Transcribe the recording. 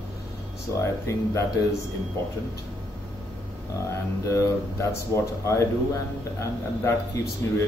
So I think that is important, and that's what I do, and that keeps me really.